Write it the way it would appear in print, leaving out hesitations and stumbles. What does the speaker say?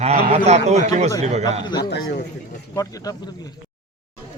हा, आता आता ओके बसली बघा.